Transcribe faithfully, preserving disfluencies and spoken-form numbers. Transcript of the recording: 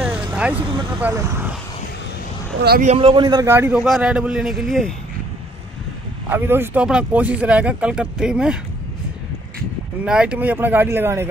ढाई सौ किलोमीटर पहले। और अभी हम लोगों ने इधर गाड़ी रोका रेड बुल लेने के लिए। अभी दोस्तों अपना कोशिश रहेगा कलकत्ते में नाइट में ही अपना गाड़ी लगाने का।